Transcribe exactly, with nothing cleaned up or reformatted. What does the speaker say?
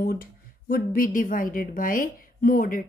Would be divided by mode.